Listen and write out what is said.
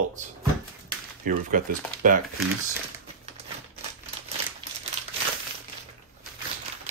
Here we've got this back piece.